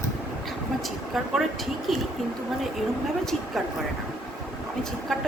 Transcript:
ঠাকুমা চিৎকার করে ঠিকই, কিন্তু মানে এরমভাবে চিৎকার করে না। আমি চিৎকারটা।